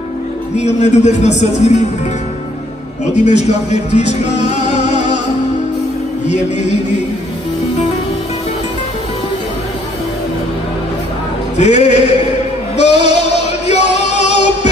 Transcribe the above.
מיום נדודך נשאתי לי, עוד אם אשכחך תשכח ימיני. Te voglio.